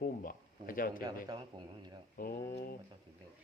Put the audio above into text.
ภูมิบ่เขาเจ้าถือเลข เขาเจ้ามาปลงตรงนี้แล้ว โอ้ เขาเจ้าถือเลข